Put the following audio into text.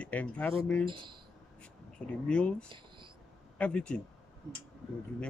The environment, for the meals, everything. Will be.